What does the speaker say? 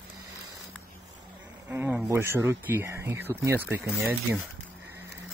Больше руки. Их тут несколько, не один.